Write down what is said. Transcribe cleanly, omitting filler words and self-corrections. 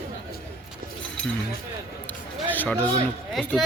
শটের জন্য প্রস্তুত।